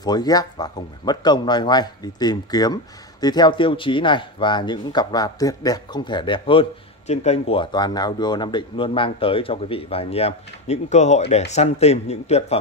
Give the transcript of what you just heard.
Phối ghép và không phải mất công loay hoay đi tìm kiếm. Thì theo tiêu chí này và những cặp loa tuyệt đẹp không thể đẹp hơn, trên kênh của Toàn Audio Nam Định luôn mang tới cho quý vị và anh em những cơ hội để săn tìm những tuyệt phẩm.